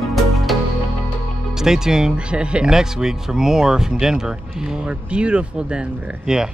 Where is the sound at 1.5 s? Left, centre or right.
Centre.